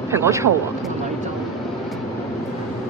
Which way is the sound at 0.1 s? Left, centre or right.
Centre.